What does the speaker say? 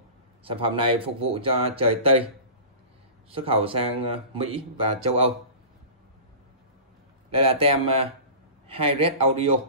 Sản phẩm này phục vụ cho trời Tây, xuất khẩu sang Mỹ và châu Âu. Đây là tem Hi-Res Audio.